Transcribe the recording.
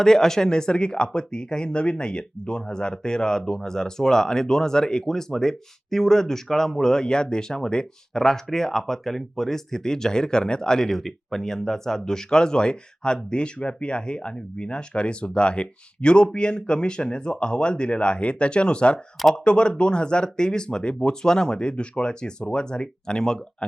अशा नैसर्गिक आपत्ती काही नवीन नाहीयेत. 2013, 2016 आणि 2019 मध्ये तीव्र दुष्काळामुळे या देशामध्ये राष्ट्रीय आपत्कालीन परिस्थिती जाहीर करण्यात आलेली होती. पण यंदाचा दुष्काळ जो आहे हा देशव्यापी आहे आणि विनाशकारी सुद्धा आहे. युरोपियन कमिशनने जो अहवाल दिलेला आहे त्याच्यानुसार ऑक्टोबर 2023 मध्ये बोत्सवानामध्ये दुष्काळाची सुरुवात झाली आणि मग